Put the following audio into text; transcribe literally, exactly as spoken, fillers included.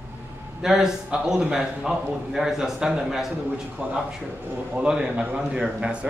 There is an old method, not old, there is a standard method which is called arbitrary Euler Lagrangian method.